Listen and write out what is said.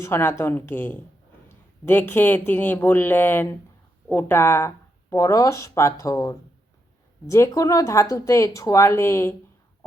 সনাতনকে। দেখে তিনি বললেন, ওটা পরশ পাথর। যে কোনো ধাতুতে ছোঁয়ালে।